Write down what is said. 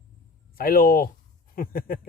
สายโล